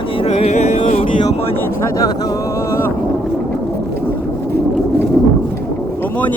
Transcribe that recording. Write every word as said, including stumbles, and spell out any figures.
어머니를 우리 어머니 찾아서 어머니.